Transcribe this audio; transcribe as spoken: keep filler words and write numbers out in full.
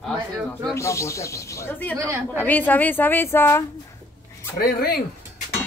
Ah, sí, no, sí, trompo usted, pues. Avisa, avisa, avisa. Ring, ring.